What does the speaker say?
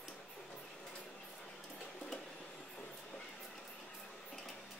(no speech)